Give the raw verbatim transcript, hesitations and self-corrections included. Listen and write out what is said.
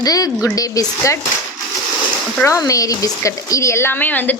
வந்து good day biscuit, அப்புறம் Marie biscuit. இது எல்லாமே வந்து.